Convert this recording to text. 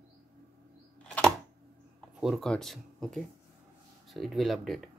4 cards. Okay, so it will update.